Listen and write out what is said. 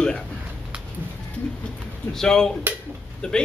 That. So the